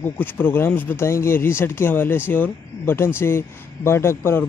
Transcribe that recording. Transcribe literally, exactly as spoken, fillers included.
कुछ प्रोग्राम्स बताएंगे रीसेट के हवाले से और बटन से बारह पर और।